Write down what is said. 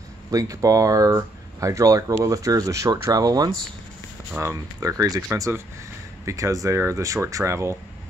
Link bar hydraulic roller lifters, the short travel ones. They're crazy expensive because they are the short travel.